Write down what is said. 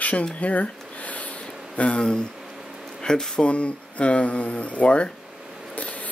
Here, headphone wire.